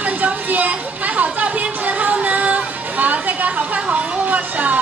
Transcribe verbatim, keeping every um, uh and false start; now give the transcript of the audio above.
们中间拍好照片之后呢，好，再跟好快红握握手。